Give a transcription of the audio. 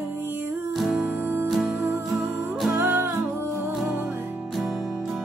You.